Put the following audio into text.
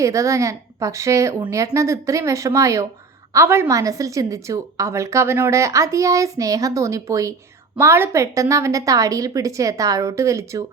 ചെയ്തതാ ഞാൻ. പക്ഷേ ഉണ്ണിയേട്ടനത് ഇത്രയും വിഷമായോ? അവൾ മനസ്സിൽ ചിന്തിച്ചു. അവൾക്ക് അവനോട് അതിയായ സ്നേഹം തോന്നിപ്പോയി. മാളു പെട്ടെന്ന് അവന്റെ താടിയിൽ പിടിച്ച് താഴോട്ട് വലിച്ചു.